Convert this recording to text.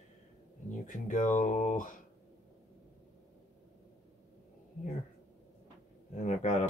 And you can go here. And I've got a